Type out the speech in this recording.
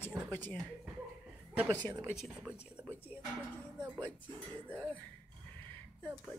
Na patinha. Na patinha, na patinha, na patinha, na patinha, na patinha, na patinha. Na patinha.